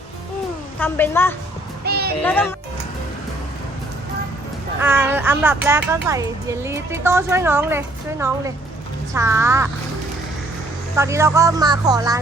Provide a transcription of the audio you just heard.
ทำเป็นปะ เป็น แล้วก็ อันดับแรกก็ใส่เยลลี่ติโต้ช่วยน้องเลย ช่วยน้องเลย ช้า ตอนนี้เราก็มาขอร้าน